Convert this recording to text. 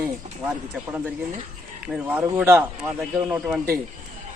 వారికి చెప్పడం జరిగింది. మరి వారు కూడా వారి దగ్గర ఉన్నటువంటి